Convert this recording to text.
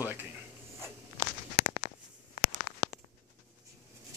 Collecting.